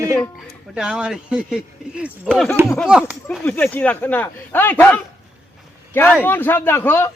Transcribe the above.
ওটা আমার। বুঝে কি রাখো না। এই থাম। কেমন সব দেখো।